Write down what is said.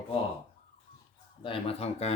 ก็ได้มาทำการ